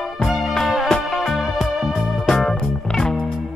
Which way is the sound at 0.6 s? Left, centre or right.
Centre.